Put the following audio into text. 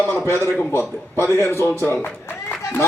మన పేదరికం పోద్ది 15 సంవత్సరాలు.